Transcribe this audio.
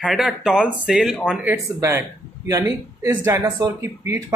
Had a tall sail on its back, यानी इस dinosaur की पीठ।